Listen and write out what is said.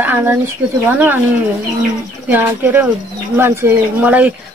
आँधा निस्केछु भनौँ, अनि त्यहाँ के अरे मान्छे मलाई।